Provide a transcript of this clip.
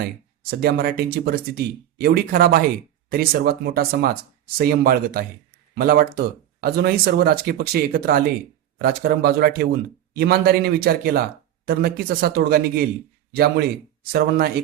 सध्या मराठ्यांची परिस्थिती एवढी खराब आहे तरी सर्वात मोठा समाज संयम बाळगत आहे. मला वाटतं अजूनही सर्व राजकीय पक्ष एकत्र आले, राजकारण बाजूला ठेवून इमानदारीने विचार केला तर नक्कीच असा तोडगा निघेल ज्यामुळे सर्वांना एक.